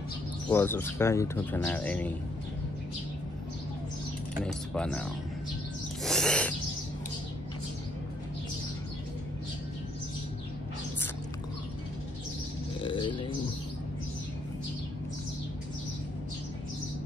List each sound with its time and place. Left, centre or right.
0.5 s speech: centre
4.4 s speech: centre
6.0 s owl: centre
12.7 s a sound: centre